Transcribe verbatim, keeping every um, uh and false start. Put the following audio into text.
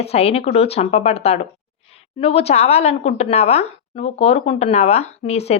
సైనికుడు చంపబడతాడు. నువ్వు చావాలనుకుంటున్నావా? నువ్వు కోరుకుంటున్నావా? నీ.